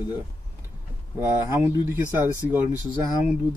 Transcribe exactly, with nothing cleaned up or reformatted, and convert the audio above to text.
و همون دودی که سر سیگار می‌سوزه همون دود.